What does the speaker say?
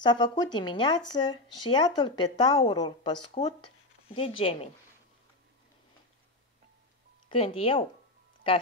S-a făcut dimineață și iată-l pe taurul păscut de gemeni. Când eu, ca